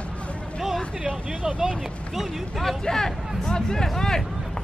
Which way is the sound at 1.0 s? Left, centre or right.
Right.